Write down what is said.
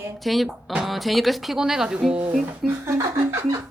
제인이 그래서 피곤해가지고.